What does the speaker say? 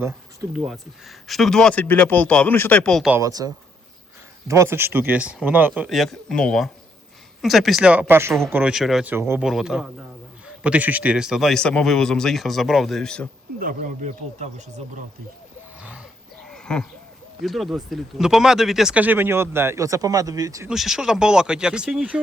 Штук 20. Штук 20 біля Полтави. Ну, считай, Полтава це. 20 штук є. Вона як нова. Ну, це після першого, коротше, цього оборота. Да. По 1400, да, і самовивозом заїхав, забрав, да і все. Да, прямо біля Полтави, що забрати. Відро 20 літрів. Ну, по медові ти скажи мені одне. І оце по медові. Ну, ще що ж там балакать, як Чи нічого.